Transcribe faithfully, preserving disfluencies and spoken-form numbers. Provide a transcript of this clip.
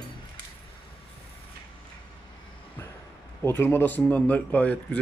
Oturma odasından da gayet güzel.